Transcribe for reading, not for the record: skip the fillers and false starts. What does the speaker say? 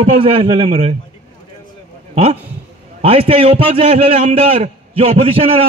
येवपाक जाय आसलेले मरे. आं, आयज ते येवपाक जाय आसलेले आमदार जे ऑपोजिशनार.